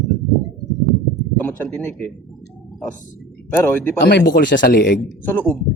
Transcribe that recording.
Kamot siyang tinik eh. Tapos, pero hindi pa Ah, may bukol siya sa lieg. Sa loob.